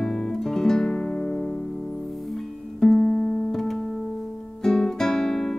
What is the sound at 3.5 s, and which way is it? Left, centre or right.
Music, centre.